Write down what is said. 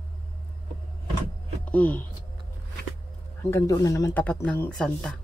Hanggang doon na naman tapat ng Santa.